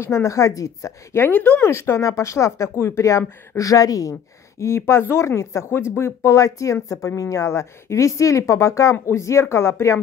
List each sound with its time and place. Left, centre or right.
0.0 s speech: left
1.7 s speech: left